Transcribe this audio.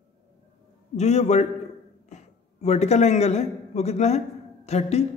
जो ये vertical angle है वो कितना है, 30।